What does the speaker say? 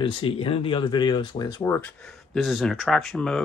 Didn't see any of the other videos the way this works. This is in attraction mode.